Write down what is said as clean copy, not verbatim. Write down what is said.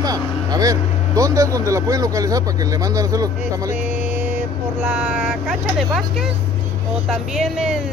A ver, ¿dónde es donde la pueden localizar para que le mandan a hacer los tamales? Por la cancha de básquet o también en